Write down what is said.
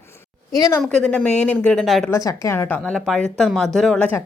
ഇനി നമുക്കിതിന്റെ main ingredient ആയിട്ടുള്ള ചക്കയാണ് കേട്ടോ. നല്ല പഴുത്ത മധുരമുള്ള ചക്ക.